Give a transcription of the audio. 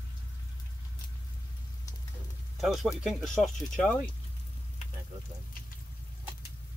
Tell us what you think of the sausage, Charlie. They're good then.